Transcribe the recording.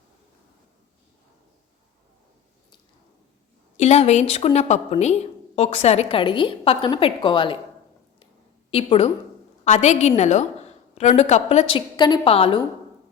ఇలా వేయించుకున్న పప్పుని ఒకసారి కడిగి పక్కన పెట్టుకోవాలి. ఇప్పుడు అదే గిన్నెలో 2 కప్పుల చిక్కని పాలు,